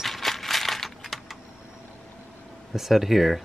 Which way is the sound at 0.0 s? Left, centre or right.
Centre.